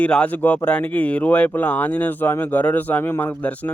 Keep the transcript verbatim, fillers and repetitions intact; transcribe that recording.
ఈ రాజగోపురానికి ఇరువైపులా ఆంజనేయ స్వామి, గరుడ స్వామి మనకు దర్శనం.